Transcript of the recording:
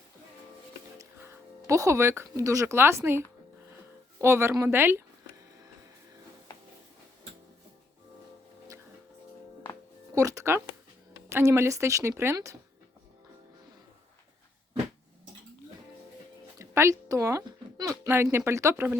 Пуховик дуже класний. Овер-модель. Куртка. Анімалістичний принт. Пальто. Ну, навіть не пальто, правильніше.